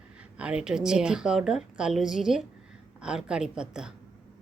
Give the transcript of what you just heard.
আর এটা হচ্ছে মেথি পাউডার, কালো জিরে আর কারি পাতা।